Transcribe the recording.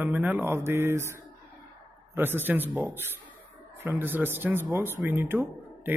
Terminal of this resistance box. From this resistance box we need to take